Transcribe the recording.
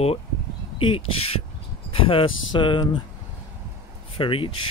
Each person for each